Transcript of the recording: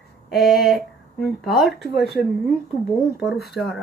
É, o empate vai ser muito bom para o Ceará.